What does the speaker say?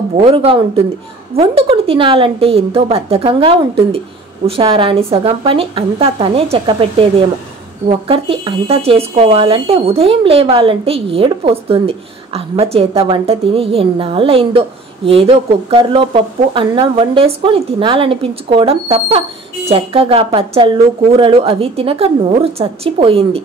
బోరుగా ఉంటుంది. వండుకుని తినాలంటే ఎంతో బద్ధకంగా ఉంటుంది. ఉషారాణి సగం పని అంతా తనే చెక్కపెట్టేదేమో. ఒక్కరితి అంతా చేసుకోవాలంటే ఉదయం లేవాలంటే ఏడుపు వస్తుంది. అమ్మ చేత వంట తిని ఎన్నాళ్ళైందో. ఏదో కుక్కర్లో పప్పు అన్నం వండేసుకొని తినాలనిపించుకోవడం తప్ప చక్కగా పచ్చళ్ళు కూరలు అవి తినక నోరు చచ్చిపోయింది.